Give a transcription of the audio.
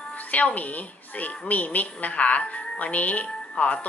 เซี่ยวหมี Mi Mix นะคะ วันนี้ขอตัว